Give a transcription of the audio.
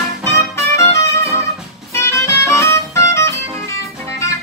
(no speech)